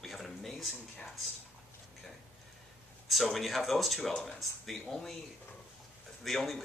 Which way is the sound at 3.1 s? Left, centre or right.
Centre.